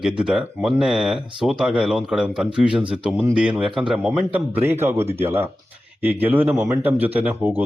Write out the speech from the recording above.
ಗೆದ್ದಿದೆ. ಮೊನ್ನೆ ಸೋತಾಗ ಎಲ್ಲ ಒಂದ್ ಕಡೆ ಒಂದು ಕನ್ಫ್ಯೂಷನ್ಸ್ ಇತ್ತು, ಮುಂದೇನು, ಯಾಕಂದ್ರೆ ಮೊಮೆಂಟಮ್ ಬ್ರೇಕ್ ಆಗೋದಿದೆಯಲ್ಲ, ಈ ಗೆಲುವಿನ ಮೊಮೆಂಟಮ್ ಜೊತೆನೆ ಹೋಗೋದು.